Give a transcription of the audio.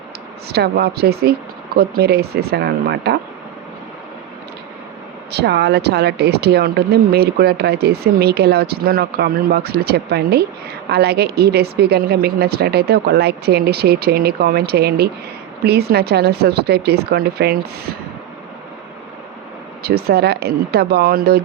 Stove off చేసి కొత్తిమీర వేసేసాను అనమాట. చాలా చాలా టేస్టీగా ఉంటుంది. మీరు కూడా ట్రై చేసి మీకు ఎలా వచ్చిందో నాకు కామెంట్ బాక్స్లో చెప్పండి. అలాగే ఈ రెసిపీ కనుక మీకు నచ్చినట్టయితే ఒక లైక్ చేయండి, షేర్ చేయండి, కామెంట్ చేయండి. ప్లీజ్ నా ఛానల్ సబ్స్క్రైబ్ చేసుకోండి ఫ్రెండ్స్. చూసారా ఎంత బాగుందో.